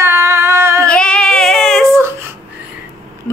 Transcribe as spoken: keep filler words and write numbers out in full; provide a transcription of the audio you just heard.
Yes.